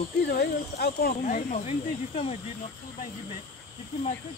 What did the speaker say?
କି ଭାଇ, ଆଉ କ'ଣ ଏମିତି ସିଷ୍ଟମ୍ ହେଇଛି? ନକ୍ସଲ ପାଇଁ ଯିବେ ଚିଠି ମାରିବେ।